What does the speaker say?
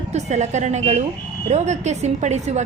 ಸಲಕರಣೆಗಳು, ರೋಗಕ್ಕೆ ಸಿಂಪಡಿಸುವ.